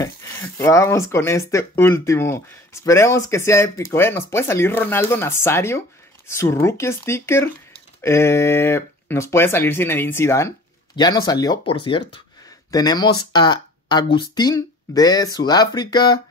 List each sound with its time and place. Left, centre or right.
0.0 s speech: centre